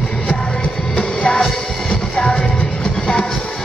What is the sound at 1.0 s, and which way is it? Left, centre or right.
Music, centre.